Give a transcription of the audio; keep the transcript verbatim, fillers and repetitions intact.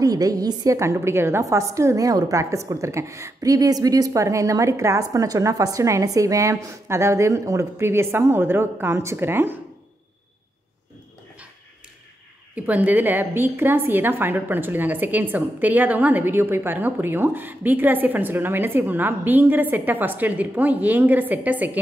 இதை ஈஸியாக கண்டுபிடிக்கிறது தான் ஃபஸ்ட்டு இருந்தே நான் ஒரு ப்ராக்டிஸ் கொடுத்துருக்கேன். ப்ரீவியஸ் வீடியோஸ் பாருங்கள். இந்த மாதிரி கிராஸ் பண்ண சொன்னால் ஃபஸ்ட்டு நான் என்ன செய்வேன், அதாவது உங்களுக்கு ப்ரீவியஸ் சம் ஒரு தடவை காமிச்சிக்கிறேன். இப்போ இந்த இதில் பி கிராஸ் ஏ தான் ஃபைண்ட் அவுட் பண்ண சொல்லியிருந்தாங்க. செகண்ட் சம் தெரியாதவங்க அந்த வீடியோ போய் பாருங்கள், புரியும். B cross A find சொல்லுவோம். நம்ம என்ன செய்வோம்னா பிங்கிற செட்டை ஃபஸ்ட் எழுதிருப்போம், ஏங்கிற செட்டை செகண்ட்.